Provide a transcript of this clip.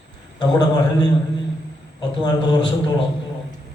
നമ്മുടെ മഹല്ലിൽ 10-40 വർഷത്തോളം.